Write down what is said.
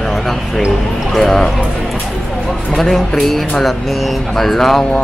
Ng train. Kaya maganda yung train, malamig, malawak.